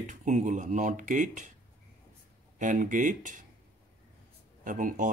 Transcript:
কোনগুলো? Not gate, and gate এবং or.